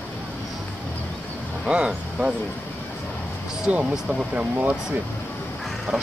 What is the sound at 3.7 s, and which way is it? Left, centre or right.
Speech, right.